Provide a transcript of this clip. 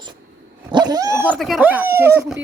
പുറത്തേക്ക് ഇറക്കാം ചേച്ചി കുട്ടി.